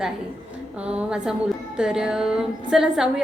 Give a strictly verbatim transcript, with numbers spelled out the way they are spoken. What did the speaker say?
आहे अं, माझा मुल. तर अं, चला जाऊया.